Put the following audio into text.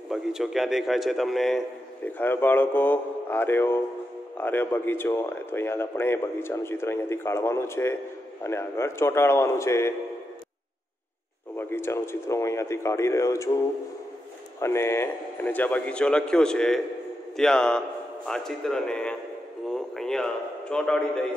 બગીચો ક્યાં દેખાય છે તમને? દેખાયો બાળકો? આ રહ્યો, આ રહ્યો બગીચો. તો અહીંયા આપણે બગીચાનું ચિત્ર અહીંયાથી કાઢવાનું છે અને આગળ ચોંટાડવાનું છે. તો બગીચાનું ચિત્ર હું અહીંયાથી કાઢી રહ્યો છું અને એને જ્યાં બગીચો લખ્યો છે ત્યાં આ ચિત્રને હું અહીંયા ચોંટાડી દઈશ.